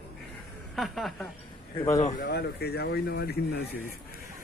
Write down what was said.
¿Qué pasó? Grábalo, que ya voy no va al gimnasio.